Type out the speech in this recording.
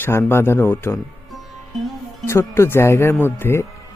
শান বাঁধানো উঠোন। ছোট্ট জায়গার মধ্যে।